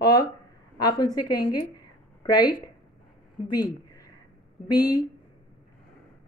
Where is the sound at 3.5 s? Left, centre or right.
Centre.